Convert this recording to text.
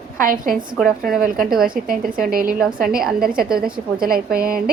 Hi friends, good afternoon. Welcome to Varshith 937 daily vlogs అండి. అందరి చతుర్దశి పూజలు అయిపోయాయండి.